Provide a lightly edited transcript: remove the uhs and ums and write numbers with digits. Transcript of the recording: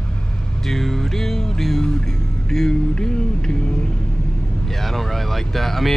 Do, do, do, do, do, do, do. Yeah, I don't really like that.